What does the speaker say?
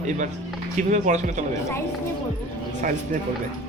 এবার কীভাবে পড়াশোনা চালাবে? সায়েন্স নিয়ে পড়বো। সায়েন্স নিয়ে পড়বে।